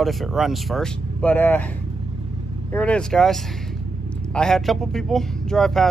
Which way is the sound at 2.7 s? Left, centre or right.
Centre.